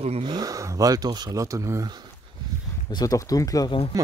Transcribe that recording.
Waldorf, Charlottenhöhe. Es wird auch dunklerer.